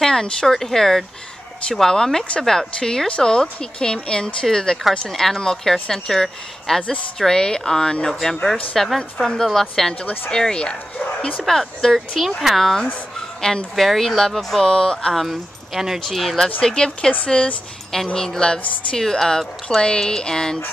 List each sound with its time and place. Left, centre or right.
0.0 s a woman's voice: centre
6.8 s speech: left
7.2 s a woman's voice: centre
8.1 s a woman's voice: centre
10.3 s speech: left
11.4 s a woman's voice: centre
15.1 s speech: centre
16.6 s a woman's voice: centre